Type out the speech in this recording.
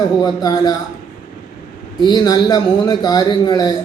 വ തആല ഈ നല്ല മൂന്ന് കാര്യങ്ങളെ.